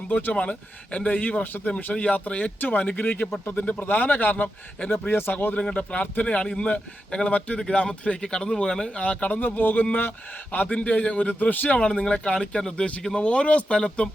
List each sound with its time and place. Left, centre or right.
0.1 s a man's voice: left
0.3 s a man's voice: left
4.9 s speech: left
5.5 s speech: left
6.2 s a man's voice: centre
9.0 s a man's voice: left
11.8 s speech: centre